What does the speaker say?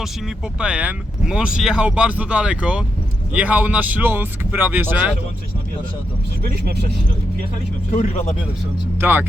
Monshim i Popejem. Mąż jechał bardzo daleko. Jechał na Śląsk prawie że. Przełączyć na biedę. Przecież byliśmy przez, wjechaliśmy przez Kurwa, na biedę przełączył. Tak.